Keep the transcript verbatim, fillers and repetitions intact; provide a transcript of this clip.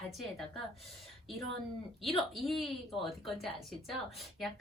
바지에다가 이런 이런 이거 어디 건지 아시죠? 약간.